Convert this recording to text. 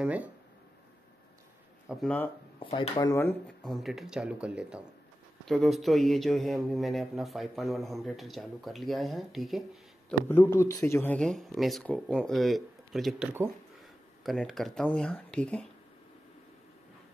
मैं अपना 5.1 home theatre चालू कर लेता हूँ। तो दोस्तों ये जो है अभी मैंने अपना 5.1 होम थिएटर चालू कर लिया है, ठीक है। तो ब्लूटूथ से जो है मैं इसको प्रोजेक्टर को कनेक्ट करता हूँ यहाँ, ठीक है।